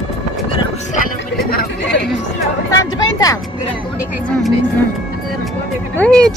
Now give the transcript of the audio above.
दानजोब्बाय नोंथां। ओइ।